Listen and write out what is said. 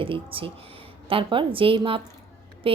দিচ্ছি। তারপর যেই মাপে।